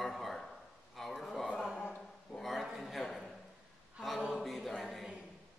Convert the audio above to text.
Our heart. Our Father, who art in heaven, hallowed be thy name.